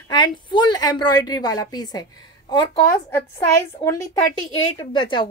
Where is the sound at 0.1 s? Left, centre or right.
Centre.